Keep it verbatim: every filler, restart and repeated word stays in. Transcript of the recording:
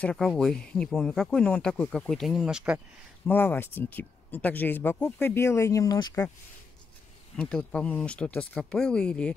Сороковой, не помню какой, но он такой какой-то немножко маловастенький. Также есть бакопка белая немножко. Это вот, по-моему, что-то с капеллы или...